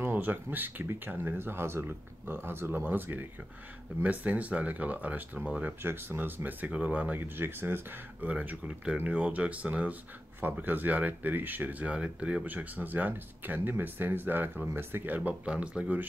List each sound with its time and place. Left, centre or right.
0.0 s speech: right
5.8 s speech: right
8.3 s speech: right
11.8 s speech: centre
12.4 s speech: right
15.1 s speech: right